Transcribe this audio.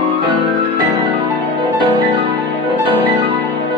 (no speech)